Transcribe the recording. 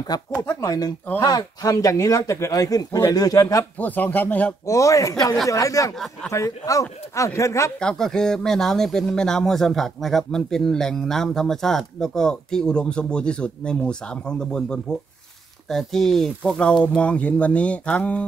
ครับพูดสักหน่อยหนึ่งถ้าทำอย่างนี้แล้วจะเกิดอะไรขึ้นผู้ใหญ่เรือเชิญครับ พูดสองคำไหมครับ โอ้ยเจ้าอย่าเสียให้เรื่องไปเอ้าเชิญครับ ครับก็คือแม่น้ำนี่เป็นแม่น้ำห้วยสวนผักนะครับ มันเป็นแหล่งน้ำธรรมชาติ แล้วก็ที่อุดมสมบูรณ์ที่สุดในหมู่3ของตำบลปนพุ แต่ที่พวกเรามองเห็นวันนี้ทั้ง